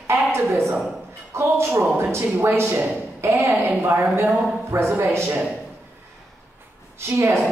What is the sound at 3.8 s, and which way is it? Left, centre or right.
Speech, right.